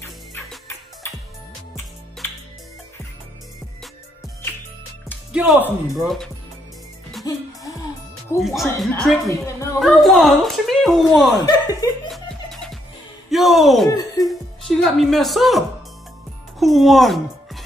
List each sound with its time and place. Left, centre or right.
0.0 s music: centre
5.3 s a woman's voice: centre
7.2 s music: centre
8.4 s a woman's voice: centre
11.4 s speech: centre
12.1 s music: centre
13.3 s a woman's voice: centre
13.8 s speech: centre
14.2 s speech: centre
16.5 s music: centre